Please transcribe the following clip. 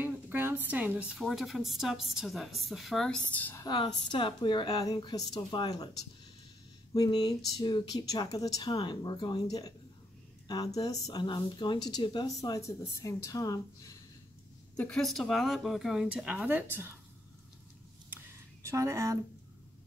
Gram stain, there's four different steps to this. The first step, we are adding crystal violet. We need to keep track of the time. We're going to add this, and I'm going to do both sides at the same time. The crystal violet, we're going to add it. Try to add